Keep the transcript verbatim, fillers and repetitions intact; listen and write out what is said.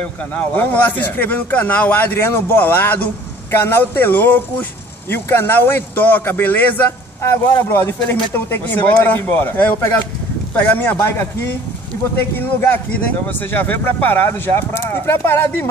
O canal lá, Vamos lá se inscrever no canal Adriano Bolado, canal Teloucos e o canal Em Toca, beleza? Agora, brother, infelizmente eu vou ter que ir embora. Você Vai ter que ir embora. É, eu vou pegar, pegar minha bike aqui e vou ter que ir no lugar aqui, né? Então você já veio preparado já pra... E preparado demais.